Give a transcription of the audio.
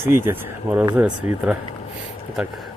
Світять, морозець, вітра. Так.